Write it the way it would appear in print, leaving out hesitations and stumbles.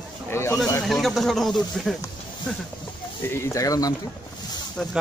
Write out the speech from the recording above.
এই আমরা এখন হেলিকপ্টার শটের মতো উঠবে। এই জায়গাটার নাম কি?